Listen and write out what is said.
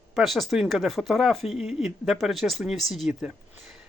Перша сторінка, де фотографії і де перечислені всі діти.